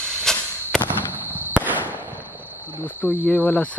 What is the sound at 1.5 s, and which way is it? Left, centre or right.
Fireworks, right.